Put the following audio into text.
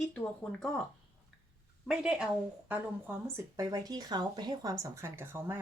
ที่ตัวคุณก็ ไม่ได้เอาอารมณ์ความรู้สึกไปไว้ที่เขาไปให้ความสำคัญกับเขามาก